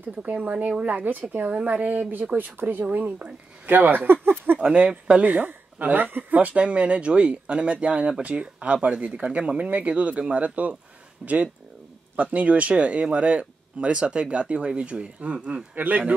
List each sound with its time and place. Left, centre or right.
0.2 s speech: right
3.6 s speech: right
4.6 s speech: right
11.2 s speech: centre
12.2 s speech: right